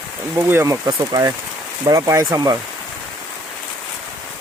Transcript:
बघूया मग कसं काय. बळा पाय सांभाळ.